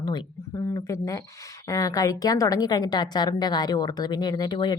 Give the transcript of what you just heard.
മറന്നുപോയി. പിന്നെ കഴിക്കാൻ തുടങ്ങി കഴിഞ്ഞിട്ട് അച്ചാറിന്റെ കാര്യം ഓർത്തത്. പിന്നെ എഴുന്നേറ്റ് പോയി.